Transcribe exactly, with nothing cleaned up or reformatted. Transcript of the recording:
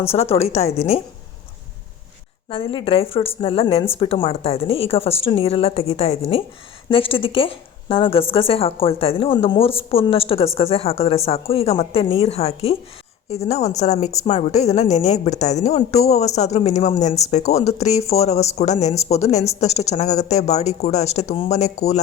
ಒಂದ್ಸಲ ತೊಳಿತಾ ಇದ್ದೀನಿ. ನಾನಿಲ್ಲಿ ಡ್ರೈ ಫ್ರೂಟ್ಸ್ನೆಲ್ಲ ನೆನೆಸ್ಬಿಟ್ಟು ಮಾಡ್ತಾಯಿದ್ದೀನಿ. ಈಗ ಫಸ್ಟು ನೀರೆಲ್ಲ ತೆಗಿತಾ ಇದ್ದೀನಿ. ನೆಕ್ಸ್ಟ್ ಇದಕ್ಕೆ ನಾನು ಗಸಗಸೆ ಹಾಕ್ಕೊಳ್ತಾ ಇದ್ದೀನಿ. ಒಂದು ಮೂರು ಸ್ಪೂನ್ನಷ್ಟು ಗಸಗಸೆ ಹಾಕಿದ್ರೆ ಸಾಕು. ಈಗ ಮತ್ತೆ ನೀರು ಹಾಕಿ ಇದನ್ನು ಒಂದು ಸಲ ಮಿಕ್ಸ್ ಮಾಡಿಬಿಟ್ಟು ಇದನ್ನು ನೆನೆಯಕ್ಕೆ ಬಿಡ್ತಾ ಇದ್ದೀನಿ. ಒಂದು ಟೂ ಅವರ್ಸ್ ಆದರೂ ಮಿನಿಮಮ್ ನೆನೆಸ್ಬೇಕು. ಒಂದು three four hours ಕೂಡ ನೆನೆಸ್ಬೋದು. ನೆನೆಸಿದಷ್ಟು ಚೆನ್ನಾಗಾಗುತ್ತೆ. ಬಾಡಿ ಕೂಡ ಅಷ್ಟೇ ತುಂಬಾ ಕೂಲ್.